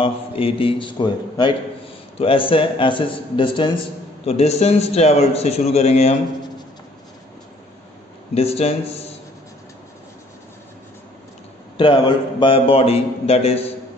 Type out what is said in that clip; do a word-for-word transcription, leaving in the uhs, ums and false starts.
A T square, right. तो S है, S is distance, तो डिस्टेंस travelled से शुरू करेंगे हम। Distance travelled by body, that is.